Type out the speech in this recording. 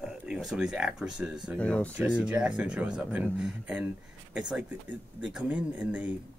You know, some of these actresses, you know, Jesse Jackson shows up, and it's like they come in and they.